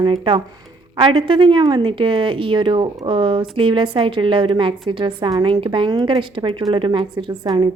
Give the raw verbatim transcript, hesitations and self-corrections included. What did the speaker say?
കേട്ടോ. അടുത്തത് ഞാൻ വന്നിട്ട് ഈ ഒരു സ്ലീവ്ലെസ് ആയിട്ടുള്ള ഒരു മാക്സി ഡ്രസ്സാണ്. എനിക്ക് ഭയങ്കര ഇഷ്ടപ്പെട്ടുള്ളൊരു മാക്സി ഡ്രസ്സാണ്.